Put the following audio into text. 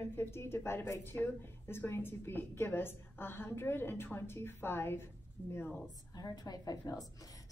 50 divided by 2 is going to give us 125 mils, 125 mils.